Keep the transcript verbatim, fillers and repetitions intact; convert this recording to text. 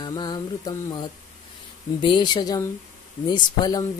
नामामृतं महत्. भेषजं निष्फलं.